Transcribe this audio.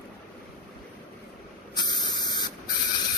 (no speech)